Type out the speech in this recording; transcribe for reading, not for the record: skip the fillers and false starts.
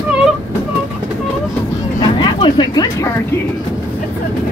Now that was a good turkey.